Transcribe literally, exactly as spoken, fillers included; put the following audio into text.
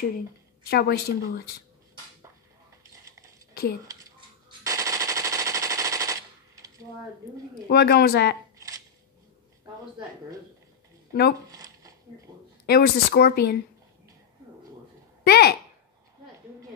Shooting. Stop wasting bullets. Kid. What gun was that? That was that Grizzly. Nope. It was. It was the Scorpion. No, it wasn't. Bet! Yeah, do it again.